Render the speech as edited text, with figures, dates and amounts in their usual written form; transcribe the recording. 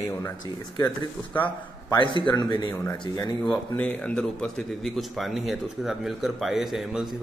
होना चाहिए। इसके अतिरिक्त उसका पायसीकरण भी नहीं होना चाहिए, यानी कि वो अपने अंदर उपस्थित यदि कुछ पानी है तो उसके साथ मिलकर पायस या